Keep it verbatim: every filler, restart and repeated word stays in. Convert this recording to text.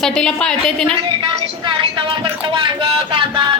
सटीला पाळते ते ना. एकादशी झाली तेव्हा फक्त वांग, कांदा.